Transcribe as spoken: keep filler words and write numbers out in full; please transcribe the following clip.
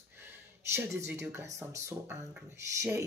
Share this video, guys. I'm so angry. Share it.